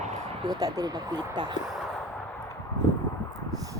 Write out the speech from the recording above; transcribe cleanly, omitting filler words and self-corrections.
Yuta diri dapita.